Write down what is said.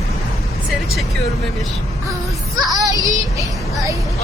Seni çekiyorum Emir. Ay, ay.